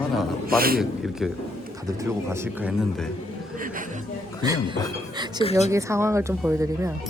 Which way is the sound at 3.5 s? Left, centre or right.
Right.